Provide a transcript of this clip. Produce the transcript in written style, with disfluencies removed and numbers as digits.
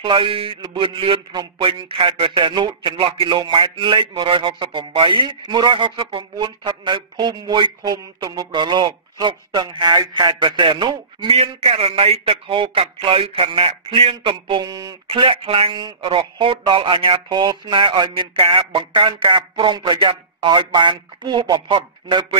ផ្លូវល្បឿនលឿនភ្នំពេញខេត្តព្រះសីហនុ ចន្លោះគីឡូម៉ែត្រលេខ168 169 ស្ថិតនៅភូមិ1 ឃុំទំនប់ដលក ស្រុកស្ទឹងហាវ ខេត្តព្រះសីហនុ មានករណីទឹកហូរកាត់ផ្លូវខណៈភ្លៀងកំពុងធ្លាក់ខ្លាំង រហូតដល់អាជ្ញាធរស្នើឲ្យមានការបង្កើនការប្រុងប្រយ័ត្នឲ្យបានខ្ពស់បំផុតនៅពេល។